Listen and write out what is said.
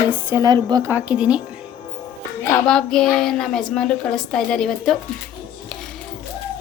S, ಎಲ್ಲ ರುಬ್ಬಕ್ಕೆ ಹಾಕಿದ್ದೀನಿ. ಕಬಾಬ್ಗೆ ನಮ್ಮ ಯಜಮಾನ್ರು ಕಳಿಸ್ತಾ ಇದ್ದಾರೆ ಇವತ್ತು.